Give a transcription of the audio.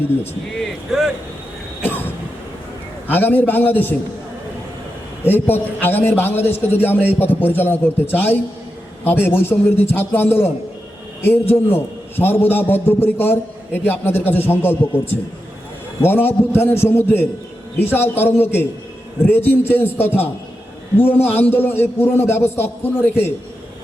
দিয়েছি। আগামীর বাংলাদেশে এই পথ, আগামীর বাংলাদেশকে যদি আমরা এই পথে পরিচালনা করতে চাই, তবে বৈষম্য বিরোধী ছাত্র আন্দোলন এর জন্য সর্বদা বদ্ধপরিকর, এটি আপনাদের কাছে সংকল্প করছে। গণ অভ্যুত্থানের সমুদ্রের বিশাল তরঙ্গকে রেজিম চেঞ্জ তথা পুরনো আন্দোলন, পুরনো ব্যবস্থা অক্ষুণ্ণ রেখে।